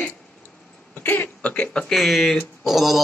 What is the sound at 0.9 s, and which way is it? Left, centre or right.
Throat clearing, left.